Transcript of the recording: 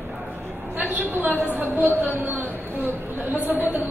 Также была разработана.